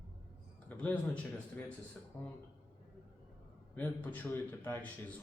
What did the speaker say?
Приблизно через 30 секунд ви почуєте перший звук.